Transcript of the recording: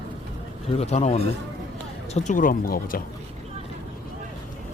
별거 다 나왔네. 저쪽으로 한번 가보자.